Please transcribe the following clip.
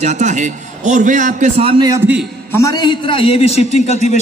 जाता है और वे आपके सामने अभी हमारे ही तरह ये भी शिफ्टिंग कल्टीवेशन।